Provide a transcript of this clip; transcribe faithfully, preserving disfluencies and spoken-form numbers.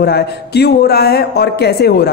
रहा है, क्यों हो रहा है और कैसे हो रहा है।